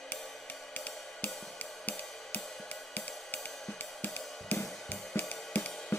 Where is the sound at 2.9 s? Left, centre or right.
Left.